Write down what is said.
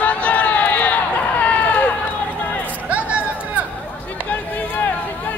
しっかりスイング、しっかり。